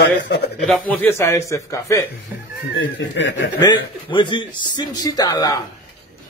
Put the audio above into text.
Nou t ap montre sa SF ka fè. Men, mwen di, si m chita la.